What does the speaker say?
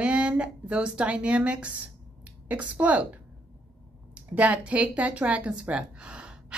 When those dynamics explode, that take that dragon's breath.